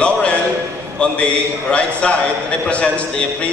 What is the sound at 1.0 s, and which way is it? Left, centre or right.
A man's voice, centre.